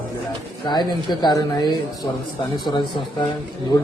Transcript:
काय नेमकं कारण आहे? स्थानिक स्वराज्य संस्था निवडणूक.